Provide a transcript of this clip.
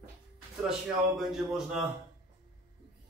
Teraz śmiało będzie można.